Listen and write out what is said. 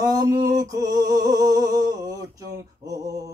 아무 걱정.